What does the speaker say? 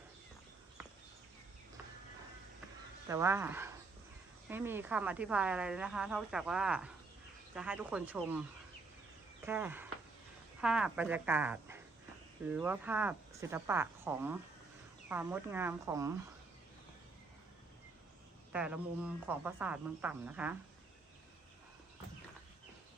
แต่ว่า ไม่มีคำอธิบายอะไรเลยนะคะนอกจากว่า จะให้ทุกคนชม แค่ ภาพบรรยากาศ หรือว่าภาพศิลปะของ ความงดงามของ แต่ละมุมของปราสาทเมืองต่ำนะคะ